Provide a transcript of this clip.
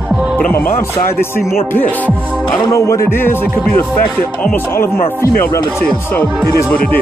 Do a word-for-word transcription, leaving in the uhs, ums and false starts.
But on my mom's side, they seem more pissed. I don't know what it is. It could be the fact that almost all of them are female relatives, so it is what it is.